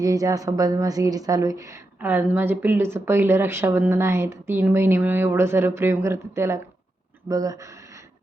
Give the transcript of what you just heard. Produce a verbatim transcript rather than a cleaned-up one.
घ्यायची, असं बदमाशीगिरी चालू आहे. आज माझ्या पिल्लूचं पहिलं रक्षाबंधन आहे, तर तीन बहिणी मिळून एवढं सारं प्रेम करतात त्याला. बघा.